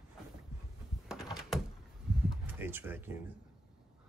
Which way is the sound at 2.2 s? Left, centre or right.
Centre.